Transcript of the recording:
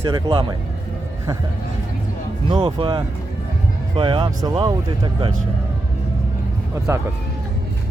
Реклами. No firearms allowed і так далі. Отак от.